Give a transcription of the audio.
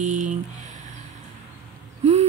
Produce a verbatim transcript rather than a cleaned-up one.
Hmm.